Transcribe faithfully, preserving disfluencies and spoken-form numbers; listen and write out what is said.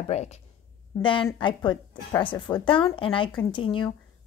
Then I put the presser foot down and I continue.